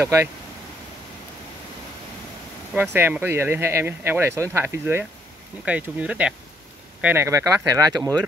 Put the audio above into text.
Cây. Các bác xem có gì là liên hệ em nhé, em có để số điện thoại phía dưới. Những cây trông như rất đẹp. Cây này về các bác thể ra chậu mới.